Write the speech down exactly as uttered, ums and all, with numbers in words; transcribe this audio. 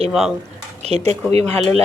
এবং খেতে খুবই ভালো লাগে।